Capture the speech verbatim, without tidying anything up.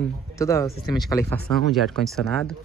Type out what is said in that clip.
Todo o sistema de calefação, de ar-condicionado.